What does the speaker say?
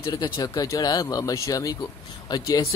का छक्का चढ़ा मोहम्मद शमी को और जैसे।